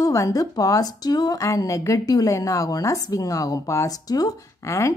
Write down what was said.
வந்து positive and நெகட்டிவ்ல என்ன ஆகும்னா ஸ்விங் ஆகும். Positive and